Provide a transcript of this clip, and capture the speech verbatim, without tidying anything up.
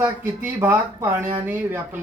किती भाग पाण्याने व्यापला?